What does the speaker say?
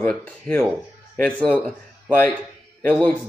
A teal. It's like, it looks